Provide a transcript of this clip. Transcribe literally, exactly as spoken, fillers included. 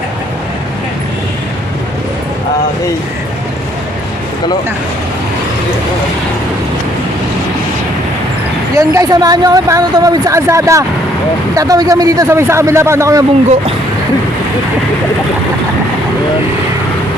Okay. Talo. Yan guys, samahan nyo kami paano tumawid sa kalsada. Tatawid kami dito sa may sa kabila paano kami mabunggo. Ayan.